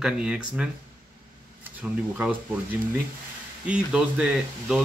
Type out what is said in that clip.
Uncanny X-Men. Son dibujados por Jim Lee. Y dos de